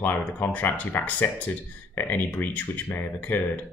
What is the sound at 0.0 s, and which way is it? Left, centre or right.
Speech, left.